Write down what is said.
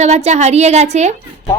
বাচ্চা হারিয়ে গেছে।